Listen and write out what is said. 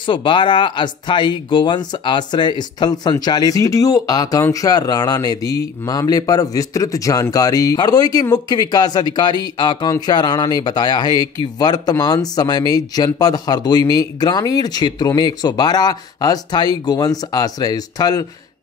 112 अस्थायी गोवंश आश्रय स्थल संचालित। सीडीओ आकांक्षा राणा ने दी मामले पर विस्तृत जानकारी। हरदोई की मुख्य विकास अधिकारी आकांक्षा राणा ने बताया है कि वर्तमान समय में जनपद हरदोई में ग्रामीण क्षेत्रों में 112 अस्थायी गोवंश आश्रय स्थल